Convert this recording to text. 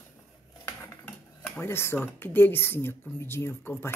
Olha só, que delicinha, comidinha compartilhada.